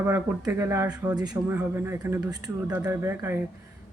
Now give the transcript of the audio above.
করতে গেলে আর সহজে সময় হবে না। এখানে দুষ্টু দাদার ব্যাগ আর।